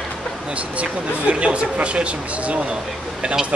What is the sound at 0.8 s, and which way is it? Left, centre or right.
Speech, right.